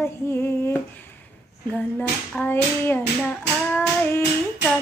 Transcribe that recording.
कहिए, गाना आए या ना आए।